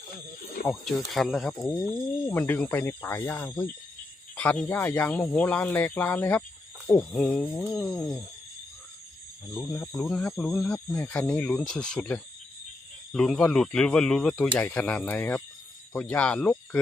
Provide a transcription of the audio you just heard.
เอาเจอคันแล้วครับ โอ้ มันดึงไปในป่าหญ้าเฮ้ย พันหญ้ายางมโหฬารแหลกลานเลยครับ โอ้โห ลุ้นครับลุ้นครับลุ้นครับแม่คันนี้ลุ้นสุดๆเลย ลุ้นว่าหลุดหรือว่าลุ้นว่าตัวใหญ่ขนาดไหนครับเพราะหญ้ารกเกิน